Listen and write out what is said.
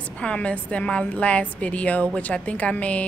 As promised in my last video, which I think I made